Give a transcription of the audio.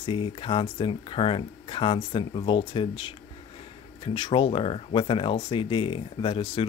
Constant current, constant voltage controller with an LCD that is suitable.